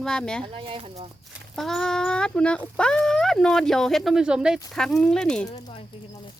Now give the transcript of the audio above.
ว่าแหม อันละใหญ่หันบ่ ป๊าดพุ้นนะ ป๊าด หน่อเดียวเฮ็ดหน่อไม้ส้มได้ถังนึงเลยนี่ เออ หน่อคือเฮ็ดหน่อไม้